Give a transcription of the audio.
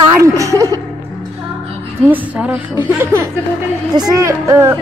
Ty mě sereš už. Ty jsi.